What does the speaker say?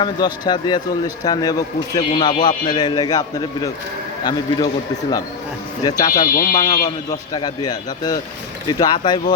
আমি 10টা দিয়ে 40টা নেবো, কুর্সে গুনাবো আপনার এই লেগে আপনার আমি ভিডিও করতেছিলাম যে চাচার ঘুম ভাঙাবো আমি 10 টাকা দিয়ে, যাতে একটু আতাইবো।